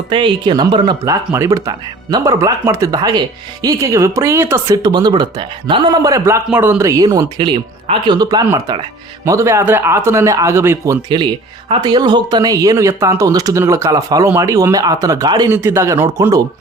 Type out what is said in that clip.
ಈಕೆಯ ನಂಬರನ್ನು ಬ್ಲಾಕ್ ಮಾಡಿ ಬಿಡ್ತಾನೆ. ನಂಬರ್ ಬ್ಲಾಕ್ ಮಾಡ್ತಿದ್ದ ಹಾಗೆ ಈಕೆಗೆ ವಿಪರೀತ ಸಿಟ್ಟು ಬಂದು ಬಿಡುತ್ತೆ. ನನ್ನ ನಂಬರೇ ಬ್ಲಾಕ್ ಮಾಡೋದಂದ್ರೆ ಏನು ಅಂತ ಹೇಳಿ ಆಕೆ ಒಂದು ಪ್ಲಾನ್ ಮಾಡ್ತಾಳೆ. ಮದುವೆ ಆದರೆ ಆತನನ್ನೇ ಆಗಬೇಕು ಅಂತ ಹೇಳಿ ಆತ ಎಲ್ಲಿ ಹೋಗ್ತಾನೆ, ಏನು ಎತ್ತ ಅಂತ ಒಂದಷ್ಟು ದಿನಗಳ ಕಾಲ ಫಾಲೋ ಮಾಡಿ ಒಮ್ಮೆ ಆತನ ಗಾಡಿ ನಿಂತಿದ್ದಾಗ ನೋಡಿಕೊಂಡು.